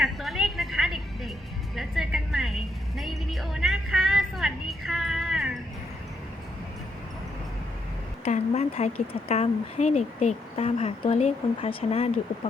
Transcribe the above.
จากตัวเลขนะคะเด็กๆ แล้วเจอกันใหม่ในวิดีโอหน้าค่ะ สวัสดีค่ะ การบ้านท้ายกิจกรรม ให้เด็กๆ ตามหาตัวเลขบนภาชนะหรืออุป